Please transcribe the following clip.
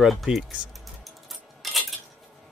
Red peaks.